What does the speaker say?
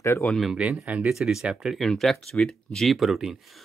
On membrane, and this receptor interacts with G protein.